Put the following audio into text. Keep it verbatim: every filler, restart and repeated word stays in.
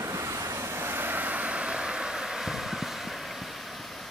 (no speech)